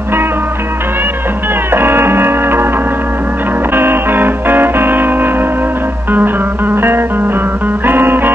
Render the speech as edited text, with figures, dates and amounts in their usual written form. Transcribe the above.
(no speech)